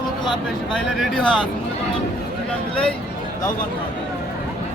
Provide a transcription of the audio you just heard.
লাভ বেশি ভাইলে রেডি হয়, মনে করো অল্প কিছু দিলেই লাভবান হয়।